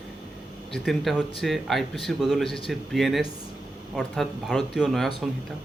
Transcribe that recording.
যে তিনটা হচ্ছে আইপিসির বদলে এসেছে বিএনএস, অর্থাৎ ভারতীয় ন্যায় সংহিতা।